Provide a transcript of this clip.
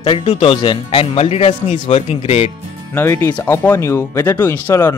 32,000 and multitasking is working great. Now it is upon you whether to install or